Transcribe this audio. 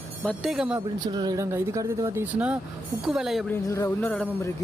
பத்தேகம அப்படின்னு சொல்கிற இடங்க. இதுக்கு அடுத்தது பார்த்தீங்கன்னா உக்குவலை அப்படின்னு சொல்கிற இன்னொரு இடமும் இருக்குது.